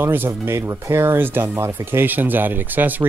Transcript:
Owners have made repairs, done modifications, added accessories.